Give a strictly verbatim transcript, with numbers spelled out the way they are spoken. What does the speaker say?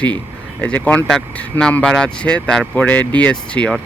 এই যে contact number আছে, তারপরে ডিএস থ্রি।